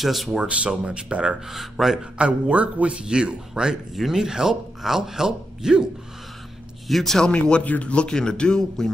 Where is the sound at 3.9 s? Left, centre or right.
Centre.